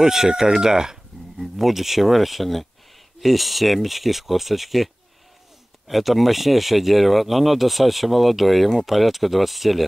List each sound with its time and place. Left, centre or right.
0.0 s speech: centre
1.4 s speech: centre